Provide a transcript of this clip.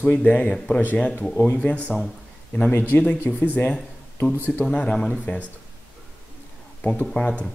Sua ideia, projeto ou invenção, e na medida em que o fizer, tudo se tornará manifesto. Ponto 4.